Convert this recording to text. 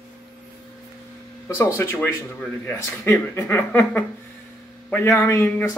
This whole situation's weird if you ask me, but you know. But yeah, I mean, it's